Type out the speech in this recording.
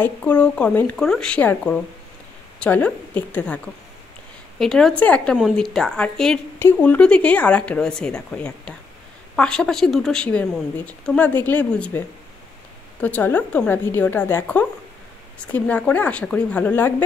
Like করো, comment করো, share করো। চলো দেখতে থাকো। এটা হচ্ছে একটা মন্দিরটা, আর এর ঠিক উল্টো দিকেই আর একটা রয়েছে। এই দেখো, এই একটা পাশাপাশি দুটো শিবের মন্দির, তোমরা দেখলেই বুঝবে। তো চলো তোমরা ভিডিওটা দেখো, স্কিপ না করে, আশা করি ভালো লাগবে।